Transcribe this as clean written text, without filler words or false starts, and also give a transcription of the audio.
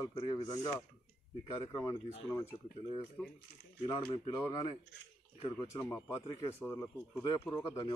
పెరిగే విధంగా ఈ కార్యక్రమాన్ని తీసుకున్నామని చెప్పి తెలియజేస్తూ, ఈనాడు మేము పిలవగానే ఇక్కడికి వచ్చిన మా పాత్రికేయ సోదరులకు హృదయపూర్వక ధన్యవాదాలు.